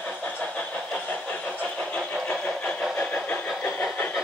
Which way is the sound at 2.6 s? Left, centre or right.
Left.